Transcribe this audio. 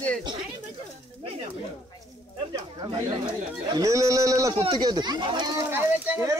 ഇല്ല ഇല്ല ഇല്ല ഇല്ല, കുത്തിക്കേറ്റ്.